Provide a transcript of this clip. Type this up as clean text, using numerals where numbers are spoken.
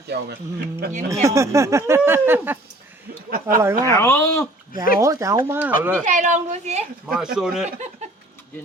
เจียวไหม เย็นแก้ว อร่อยมาก แจ๋วแจ๋วมาก เอาเลย พี่ชัยลองดูสิ มาโซเนี่ย